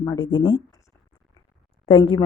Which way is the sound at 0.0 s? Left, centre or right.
Centre.